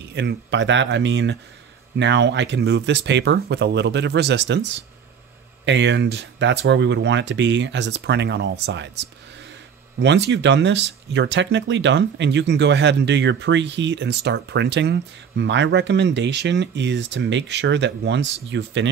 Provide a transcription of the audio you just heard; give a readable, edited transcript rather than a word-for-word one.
And by that I mean now I can move this paper with a little bit of resistance, and that's where we would want it to be as it's printing on all sides. Once you've done this, you're technically done, and you can go ahead and do your preheat and start printing. My recommendation is to make sure that once you've finished